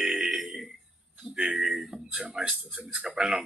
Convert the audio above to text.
¿Cómo se llama esto? Se me escapa el nombre.